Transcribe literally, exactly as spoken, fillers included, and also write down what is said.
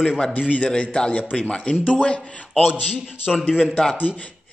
Voleva dividere l'Italia prima in due, oggi sono diventati.